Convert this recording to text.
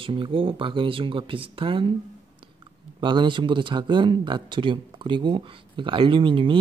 마그네슘이고 마그네슘과 비슷한 마그네슘보다 작은 나트륨, 그리고 이거 알루미늄이.